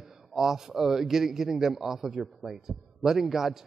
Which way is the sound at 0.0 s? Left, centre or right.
Centre.